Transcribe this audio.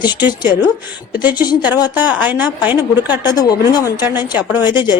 ప్రతిష్ఠించారు. ప్రతిష్ఠించిన తర్వాత ఆయన పైన గుడి కట్టదు, ఓపెన్ గా ఉంచండి అని చెప్పడం అయితే జరిగింది.